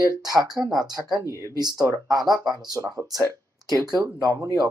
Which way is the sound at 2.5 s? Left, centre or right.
Right.